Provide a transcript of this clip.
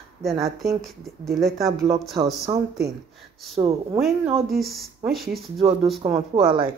Then I think the letter blocked her or something. So when she used to do all those comments, people are like,